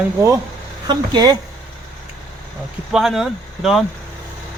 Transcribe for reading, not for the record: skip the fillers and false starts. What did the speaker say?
아니고 함께 기뻐하는 그런.